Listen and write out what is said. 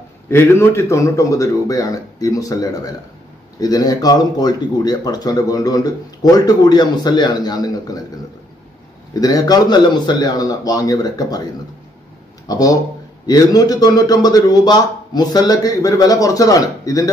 799 രൂപയാണ് ഈ മുസല്ലയുടെ വില. ഇതിനേക്കാളും ക്വാളിറ്റി കൂടിയ, പടച്ചോന്റെ വേണ്ടുകൊണ്ട് ക്വാളിറ്റി കൂടിയ മുസല്ലയാണ് ഞാൻ നിങ്ങൾക്ക് നൽകുന്നത്. ഇതിനേക്കാളും നല്ല മുസല്ലയാണെന്ന് വാങ്ങിയവരൊക്കെ പറയുന്നത്. അപ്പോൾ 799 രൂപ മുസല്ലക്ക് ഇവർ വില കുറച്ചതാണ്. ഇതിന്റെ